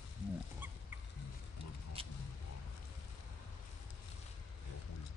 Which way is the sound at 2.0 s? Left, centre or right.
Centre.